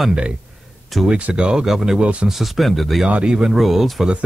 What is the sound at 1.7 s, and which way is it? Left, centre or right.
Speech, centre.